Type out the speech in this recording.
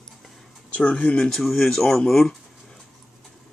Turn him into his arm mode.